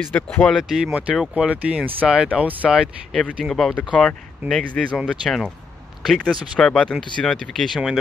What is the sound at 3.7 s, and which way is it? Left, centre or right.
Speech, left.